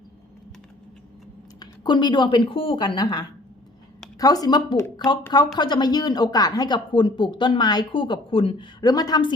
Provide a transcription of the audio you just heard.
คุณมีดวงเป็นคู่กันนะคะ เขาสิมาปลูกเขาจะมายื่นโอกาสให้กับคุณปลูกต้นไม้คู่กับคุณ หรือมาทำ